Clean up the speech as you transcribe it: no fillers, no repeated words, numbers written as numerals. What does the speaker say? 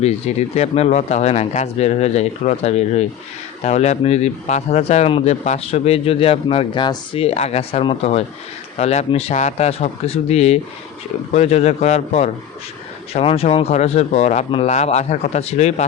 বীজ যেটিতে আপনার লতা হয় না, গাছ বের হয়ে যায়, একটু লতা বের হয়ে, তাহলে আপনি যদি 5000 চারার মধ্যে 500 পিস যদি আপনার গাছই আগাছার মতো হয়, তাহলে আপনি সারটা সব কিছু দিয়ে পরিচর্যা করার পর সমান সমান খরচের পর আপনার লাভ আসার কথা ছিলই।